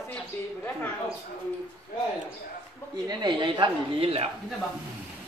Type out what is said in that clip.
4 ปีบ่ได้หา อีนี่นี่ไอ้ท่านอีหลีแหล้ว กินได้บ่